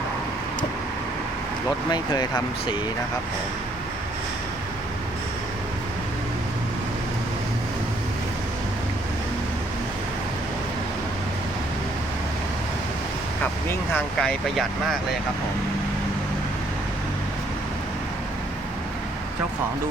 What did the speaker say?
รถไม่เคยทำสีนะครับผม ขับวิ่งทางไกลประหยัดมากเลยครับผม เจ้าของดู